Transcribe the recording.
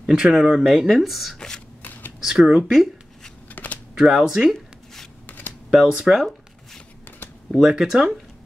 Entrenador Maintenance, Skorupi, Drowzee, Bellsprout, Lickitung,